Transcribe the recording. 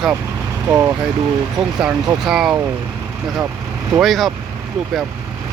ครับ ก็ให้ดูโครงสร้างคร่าวๆนะครับ สวยครับรูปแบบ